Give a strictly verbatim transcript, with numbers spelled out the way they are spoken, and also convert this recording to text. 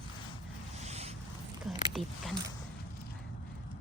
เกิดติดกัน